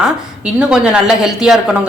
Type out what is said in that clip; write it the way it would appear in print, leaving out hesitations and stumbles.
இன்னும் கொஞ்சம் நல்லா ஹெல்த்தியாக இருக்கணும்.